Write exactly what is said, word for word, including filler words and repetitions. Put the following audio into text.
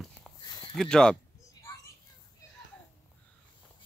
Good job.